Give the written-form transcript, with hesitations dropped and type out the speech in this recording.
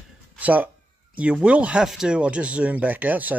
So you will have to, I'll just zoom back out so